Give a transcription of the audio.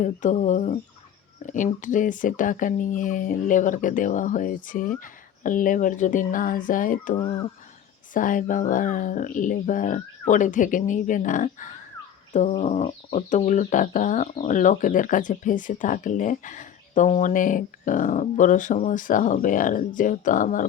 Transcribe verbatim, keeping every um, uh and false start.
তো ইন্টারেস্টে টাকা নিয়ে লেবারকে দেওয়া হয়েছে। আর লেবার যদি না যায় তো সাহেব আবার লেবার পড়ে থেকে নিবে না। তো অতগুলো টাকা লোকেদের কাছে ফেসে থাকলে তো অনেক বড় সমস্যা হবে। আর যেহেতু আমার।